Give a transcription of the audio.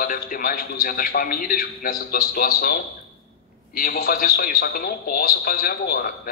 Deve ter mais de 200 famílias nessa tua situação, e eu vou fazer isso aí, só que eu não posso fazer agora, né?